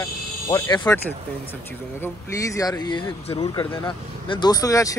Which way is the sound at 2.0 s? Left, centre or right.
Centre.